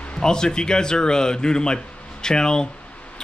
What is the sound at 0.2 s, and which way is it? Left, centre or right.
Speech, centre.